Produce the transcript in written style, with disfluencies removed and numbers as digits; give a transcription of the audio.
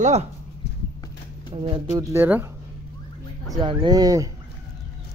ल हामी यहाँ दुध लिएर जाने।